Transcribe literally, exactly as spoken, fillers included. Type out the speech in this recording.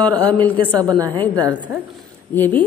और अ मिलके स बना है अर्थ, ये भी।